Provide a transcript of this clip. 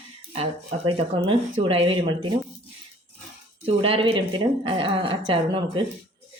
അപ്പോൾ ഇതൊക്കെ ഒന്ന് ചൂടായി വരുമ്പോഴത്തേനും, ചൂടാറി വരുമ്പോഴത്തേനും അച്ചാർ നമുക്ക്.